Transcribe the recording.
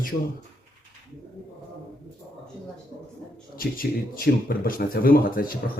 Чого? Що значить на підставі чого? Чим передбачена ця вимога, це чи прохання?